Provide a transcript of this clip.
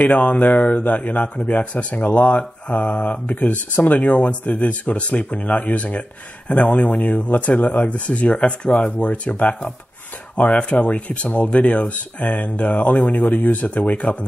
Data on there that you're not going to be accessing a lot, because some of the newer ones, they just go to sleep when you're not using it. And then only when you, let's say like this is your F drive where it's your backup, or F drive where you keep some old videos, and only when you go to use it, they wake up and